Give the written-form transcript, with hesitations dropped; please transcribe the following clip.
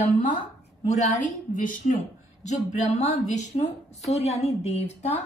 ब्रह्मा, मुरारी, विष्णु, जो ब्रह्मा, विष्णु, सुर यानी देवता।